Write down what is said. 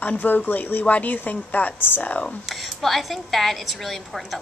On vogue lately. Why do you think that's so? Well, I think that it's really important that